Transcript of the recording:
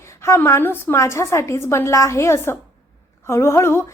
हा माणूस माझ्यासाठीच बनला आहे असं. हळूहळू.